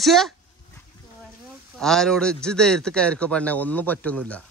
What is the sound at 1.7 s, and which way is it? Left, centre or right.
A man's voice, centre.